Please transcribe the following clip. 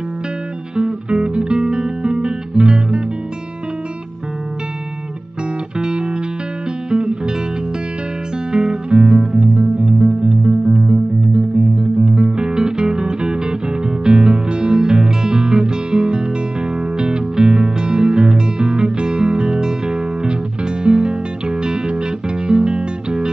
(no speech)